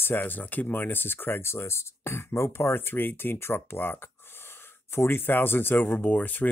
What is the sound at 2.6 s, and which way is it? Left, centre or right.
Speech, left.